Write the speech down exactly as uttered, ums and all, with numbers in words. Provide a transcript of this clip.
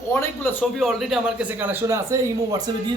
অনেকগুলো ছবি অলরেডি আমার কাছে কালেকশনে আছে, ইমো হোয়াটসঅ্যাপে দিয়ে।